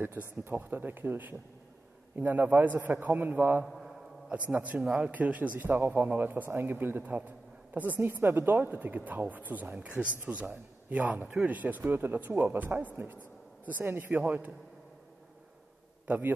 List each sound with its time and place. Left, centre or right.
0.0 s speech: right
3.6 s a man's voice: centre
4.3 s speech: right
4.7 s a man's voice: centre
5.1 s speech: right